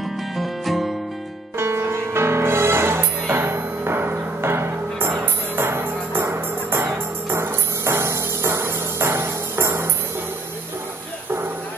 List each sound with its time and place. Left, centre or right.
0.4 s music: centre
1.6 s music: right